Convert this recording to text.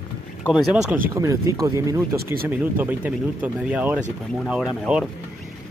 Comencemos con 5 minuticos, 10 minutos, 15 minutos, 20 minutos, media hora, si podemos una hora mejor.